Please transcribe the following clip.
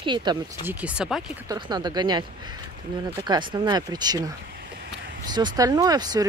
Там эти дикие собаки, которых надо гонять. Это, наверное, такая основная причина. Все остальное, все.